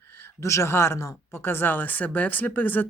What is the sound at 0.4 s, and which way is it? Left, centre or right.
A man's voice, left.